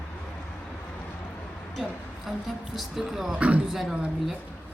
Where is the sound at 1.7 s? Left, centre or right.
Centre.